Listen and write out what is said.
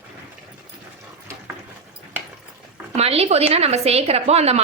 மல்லி புதினா நம்ம சேர்க்குறப்போ அந்த